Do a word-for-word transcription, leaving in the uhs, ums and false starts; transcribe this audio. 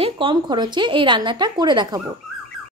কম খরচে এই রান্নাটা করে দেখাবো।